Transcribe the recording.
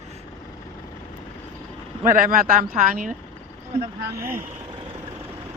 ไม่ได้มาตามทางนี้นะ มาตามทางไง